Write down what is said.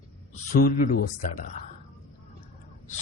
సూర్యుడు వస్తాడా?